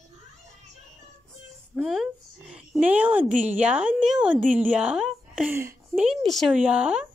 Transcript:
Hı? Ne o dil ya? Ne o dil ya? Neymiş o ya?